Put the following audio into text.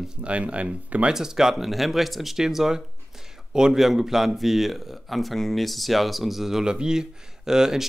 Ein Gemeinschaftsgarten in Helmbrechts entstehen soll. Und wir haben geplant, wie Anfang nächstes Jahres unsere Solawi entsteht.